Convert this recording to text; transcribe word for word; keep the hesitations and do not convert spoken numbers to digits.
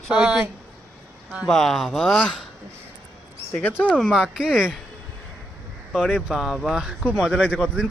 সবাইকে। বাবা, দেখেছো মাকে? ওরে বাবা, খুব মজা লাগছে কতদিন।